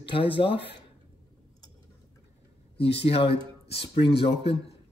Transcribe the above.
Ties off. You see how it springs open?